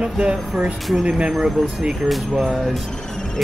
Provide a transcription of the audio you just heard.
One of the first truly memorable sneakers was